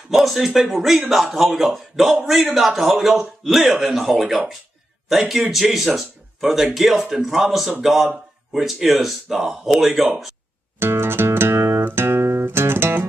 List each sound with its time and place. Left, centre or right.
0.1 s a man's voice: centre
10.8 s guitar: right